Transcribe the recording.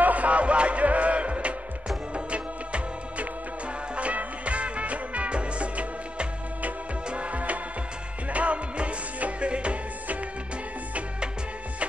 How I yearn. I miss you, I miss you. And I miss you, baby.